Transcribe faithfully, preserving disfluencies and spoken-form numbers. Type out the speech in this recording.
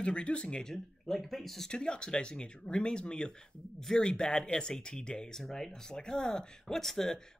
The reducing agent, like base, is to the oxidizing agent. Reminds me of very bad S A T days, right? I was like, ah, what's the